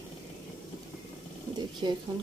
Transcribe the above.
দেখি এখন।